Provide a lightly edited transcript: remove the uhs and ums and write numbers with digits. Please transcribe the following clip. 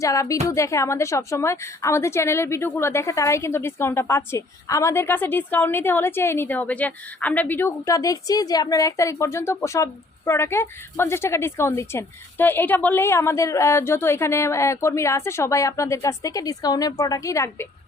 যারা ভিডিও দেখে আমাদের সবসময় আমাদের চ্যানেলের ভিডিওগুলো দেখে তারাই কিন্তু ডিসকাউন্টটা পাচ্ছে। আমাদের কাছে ডিসকাউন্ট নিতে হলে চেয়ে নিতে হবে যে আমরা ভিডিওটা দেখছি যে আপনারা 1 তারিখ পর্যন্ত সব প্রোডাক্টে 50 টাকা ডিসকাউন্ট দিচ্ছেন। তো এটা বললেই আমাদের যত এখানে কর্মীরা আছে সবাই আপনাদের কাছ থেকে ডিসকাউন্টের প্রোডাক্টই রাখবে।